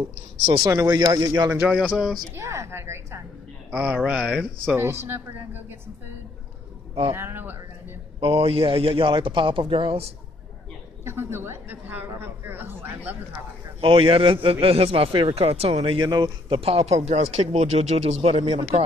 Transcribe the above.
So anyway, y'all enjoy yourselves? Yeah, I've had a great time. All right. So finishing up, we're gonna go get some food. And I don't know what we're gonna do. Oh yeah, y'all like the Powerpuff Girls? The what? The Powerpuff Girls. Oh, I love the Powerpuff Girls. Oh yeah, that's my favorite cartoon. And you know, the Powerpuff Girls kick Mojo Jojo's butt and me and I'm crying.